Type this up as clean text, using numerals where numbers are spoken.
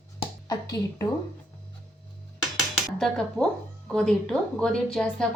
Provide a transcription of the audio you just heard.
ಅಕ್ಕಿ ಹಿಟ್ಟು, ಅರ್ಧ ಕಪ್ಪು ಗೋಧಿ ಹಿಟ್ಟು. ಗೋಧಿ ಹಿಟ್ಟು ಜಾಸ್ತಿ.